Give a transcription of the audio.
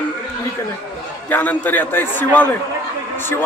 हे केलं आहे. त्यानंतर येत आहे शिवालय.